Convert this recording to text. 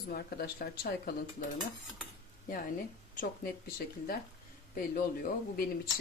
Arkadaşlar çay kalıntılarını yani çok net bir şekilde belli oluyor. Bu benim için.